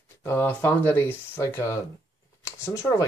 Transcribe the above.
Found at some sort of like.